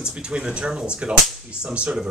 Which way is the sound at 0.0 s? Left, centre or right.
Centre.